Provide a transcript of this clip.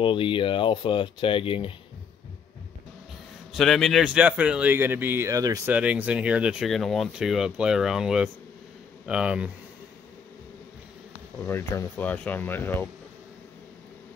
The alpha tagging. So, I mean, there's definitely going to be other settings in here that you're going to want to play around with. I've already turned the flash on, might help.